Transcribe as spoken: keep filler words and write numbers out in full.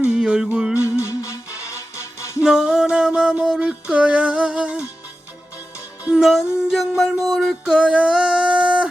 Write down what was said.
이 얼굴 넌 아마 모를 거야. 넌 정말 모를 거야.